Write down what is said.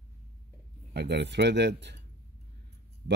I got it threaded.